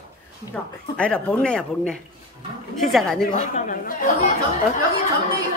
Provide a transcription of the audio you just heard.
아니라 복례야, 복례. 시작 아니고. 여기 점내.